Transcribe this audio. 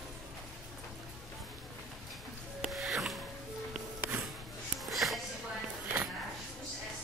Choose S1 Choose.